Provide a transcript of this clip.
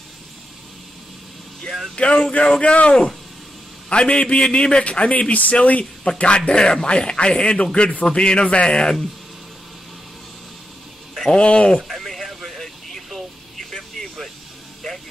Yes. Go, go, go! I may be anemic, I may be silly, but goddamn, I handle good for being a van. Oh. I may have a diesel P50, but that